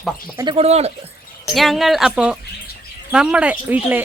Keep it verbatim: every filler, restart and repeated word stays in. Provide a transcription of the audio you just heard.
എന്റെ കൊടുവാള്. ഞങ്ങൾ അപ്പോൾ നമ്മുടെ വീട്ടിലെ.